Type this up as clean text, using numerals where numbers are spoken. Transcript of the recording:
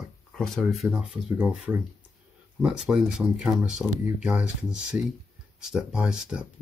Cross everything off as we go through. I'm explaining this on camera so you guys can see step by step.